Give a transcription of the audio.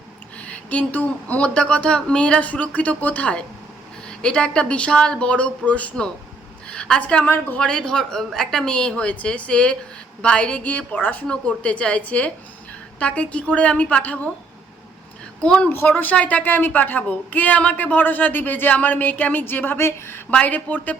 কিন্তু মোদ্দা কথা, মেয়েরা সুরক্ষিত কোথায়? এটা একটা বিশাল বড় প্রশ্ন। আজকে আমার ঘরে একটা মেয়ে হয়েছে, সে বাইরে গিয়ে পড়াশুনো করতে চাইছে, তাকে কি করে আমি পাঠাবো? কোন ভরসায় তাকে আমি পাঠাবো? কে আমাকে ভরসা দিবে যে আমার মেয়েকে আমি যেভাবে বাইরে পড়তে